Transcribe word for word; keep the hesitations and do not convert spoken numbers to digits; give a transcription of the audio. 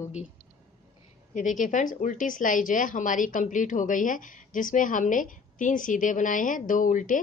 होगी। ये देखिए फ्रेंड्स, उल्टी सिलाई जो है हमारी कंप्लीट हो गई है, जिसमें हमने तीन सीधे बनाए हैं, दो उल्टे।